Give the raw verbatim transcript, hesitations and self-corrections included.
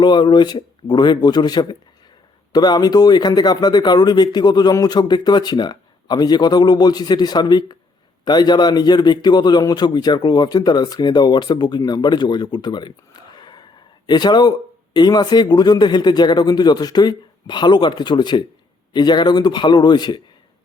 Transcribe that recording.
রয়েছে গ্রহের গোচর হিসাবে। তবে আমি তো এখান থেকে আপনাদের কারোরই ব্যক্তিগত জন্মছক দেখতে পাচ্ছি না। আমি যে কথাগুলো বলছি সেটি সার্বিক। তাই যারা নিজের ব্যক্তিগত জন্মছক বিচার করবো ভাবছেন, তারা স্ক্রিনে দেওয়া হোয়াটসঅ্যাপ বুকিং নাম্বারে যোগাযোগ করতে পারেন। এছাড়াও এই মাসে গুরুজনদের হেলথের জায়গাটাও কিন্তু যথেষ্টই ভালো কাটতে চলেছে। এই জায়গাটাও কিন্তু ভালো রয়েছে।